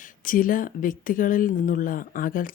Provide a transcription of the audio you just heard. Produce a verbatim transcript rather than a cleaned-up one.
ചില വ്യക്തികളിൽ നിന്നുള്ള അകൽച്ച.